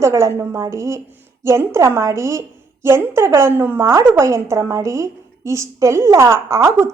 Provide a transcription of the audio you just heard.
ಮಾಡಿ, ಯಂತ್ರ ಮಾಡಿ, ಯಂತ್ರಗಳನ್ನು ಮಾಡುವ ಯಂತ್ರ ಮಾಡಿ, ಇಷ್ಟೆಲ್ಲ.